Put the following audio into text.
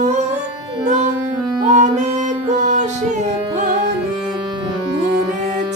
অনেক শেফালি। ঘুরেছে।